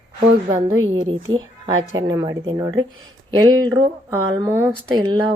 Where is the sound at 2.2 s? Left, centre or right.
Centre.